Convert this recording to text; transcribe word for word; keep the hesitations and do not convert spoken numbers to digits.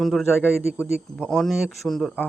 সুন্দর জায়গা, এদিক ওদিক অনেক সুন্দর।